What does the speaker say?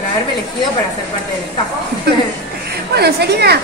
Haberme elegido para ser parte del staff. Bueno, Celina,